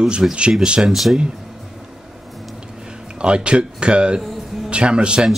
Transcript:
With Chiba Sensei. I took Tamura Sensei.